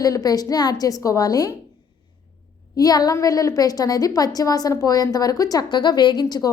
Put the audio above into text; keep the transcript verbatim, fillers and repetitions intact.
వెల్లుల్లి పేస్ట్ని యాడ్ చేసుకోవాలి. ఈ అల్లం వెల్లుల్లి పేస్ట్ అనేది పచ్చివాసన పోయేంత వరకు చక్కగా వేగించుకోవాలి.